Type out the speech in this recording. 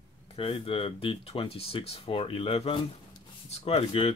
Okay, the D26411. It's quite good.